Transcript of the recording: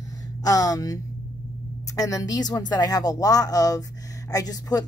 And then these ones that I have a lot of, I just put